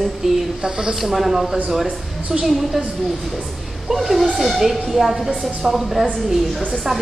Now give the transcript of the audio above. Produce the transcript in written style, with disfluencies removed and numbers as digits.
Inteiro, tá toda semana no Altas Horas, surgem muitas dúvidas. Como que você vê que é a vida sexual do brasileiro? Você sabe